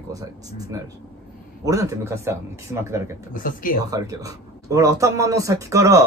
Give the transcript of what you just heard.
こうさ、つってなるじゃん。俺なんて昔さ、キスマークだらけやったから。嘘つけよ。わかるけど。俺頭の先から。